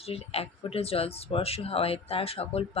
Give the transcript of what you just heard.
এক ফোঁটা জল স্পর্শ হওয়ায় তার সকল পাপ।